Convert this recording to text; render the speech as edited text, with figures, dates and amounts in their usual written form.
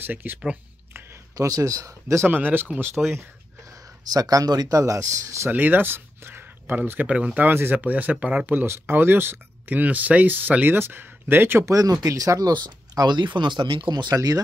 X Pro. Entonces, de esa manera es como estoy sacando ahorita las salidas. Para los que preguntaban si se podía separar, pues los audios tienen 6 salidas. De hecho, pueden utilizar los audífonos también como salida.